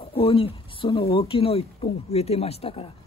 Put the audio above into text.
ここにその大きいの一本増えてましたから。